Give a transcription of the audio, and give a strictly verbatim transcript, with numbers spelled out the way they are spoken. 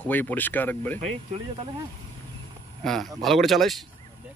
খুবই পরিষ্কার একবারে। চলে যা তাহলে। হ্যাঁ হ্যাঁ, ভালো করে চালাইস।